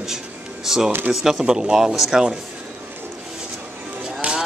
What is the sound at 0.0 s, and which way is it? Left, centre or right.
Music, centre.